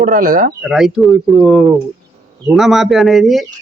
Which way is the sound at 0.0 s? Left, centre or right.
Right.